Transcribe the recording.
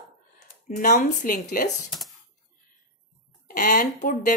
nums linked list and put them.